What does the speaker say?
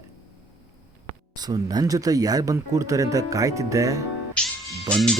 So ನನ್ನ ಜೊತೆ ಯಾರು ಬಂದು ಕೂಡ್ತಾರೆ ಅಂತ ಕಾಯ್ತಿದ್ದೆ, ಬಂದು.